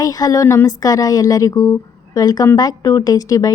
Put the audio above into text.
Hi, hello, ನಮಸ್ಕಾರ ಎಲ್ಲರಿಗೂ. Welcome back to Tasty Bite.